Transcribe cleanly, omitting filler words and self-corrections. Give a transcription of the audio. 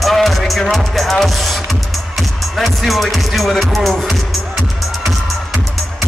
All right, we can rock the house. Let's see what we can do with a groove.